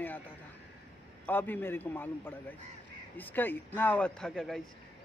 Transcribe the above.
नहीं आता था, अभी मेरे को मालूम पड़ा गाइस इसका इतना आवाज़ था क्या गाइस।